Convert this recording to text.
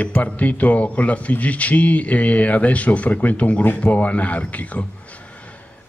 Partito con la FIGC e adesso frequento un gruppo anarchico.